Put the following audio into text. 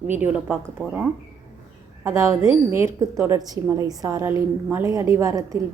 வீடியோவில் பார்க்க போகிறோம். அதாவது மேற்கு தொடர்ச்சி மலை சாரலின் மலை அடிவாரத்தில்.